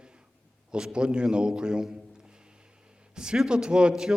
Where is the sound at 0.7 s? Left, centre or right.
Centre.